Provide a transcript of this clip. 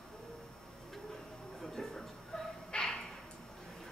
I feel different.